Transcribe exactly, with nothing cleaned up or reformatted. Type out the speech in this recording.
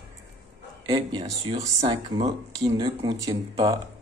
Et bien sûr, cinq mots qui ne contiennent pas.